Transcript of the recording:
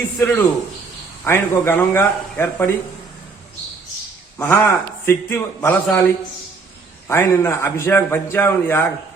ఈశ్వరుడు ఆయనకు గణంగా ఏర్పడి మహాశక్తి బలశాలి. ఆయన అభిషేక.